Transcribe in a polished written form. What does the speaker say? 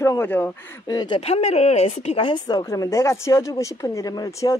그런 거죠. 이제 판매를 SP가 했어. 그러면 내가 지어주고 싶은 이름을 지어.